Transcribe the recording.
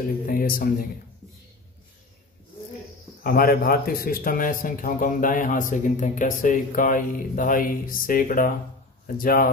लिखते हैं ये समझेंगे। हमारे भारतीय सिस्टम में संख्याओं को हम दाएं हाथ से गिनते हैं। कैसे? इकाई, दहाई, सैकड़ा, हजार।